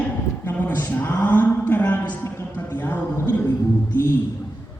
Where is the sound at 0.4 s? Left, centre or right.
Left.